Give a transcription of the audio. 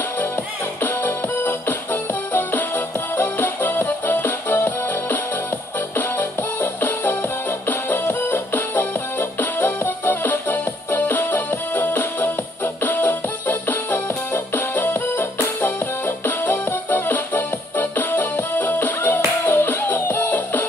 (no speech)